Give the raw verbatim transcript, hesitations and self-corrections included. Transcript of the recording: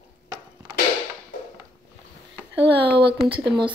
Hello, welcome to the most